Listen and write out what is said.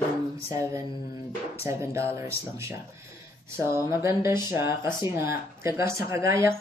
$7 lang siya. So, maganda siya kasi nga, sa kagaya